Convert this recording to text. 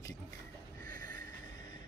Kieken.